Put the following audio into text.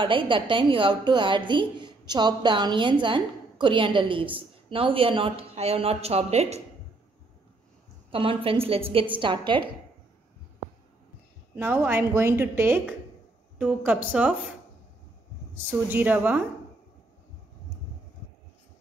Kadai, that time you have to add the chopped onions and coriander leaves. Now I have not chopped it. Come on friends, let's get started. Now I am going to take 2 cups of sooji rava.